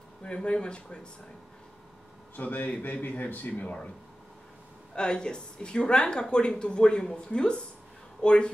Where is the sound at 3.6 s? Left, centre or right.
Left.